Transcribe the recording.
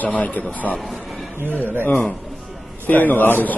じゃないけどさ、言うよね。うん。っていうのがあるじゃん。